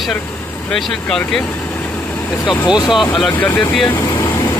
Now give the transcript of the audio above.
Threshing करके इसका भूसा अलग कर देती है।